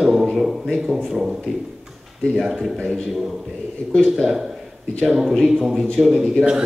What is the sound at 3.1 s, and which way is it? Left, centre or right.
A man's voice, centre.